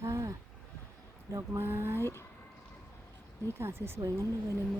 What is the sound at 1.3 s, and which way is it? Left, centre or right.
Speech, right.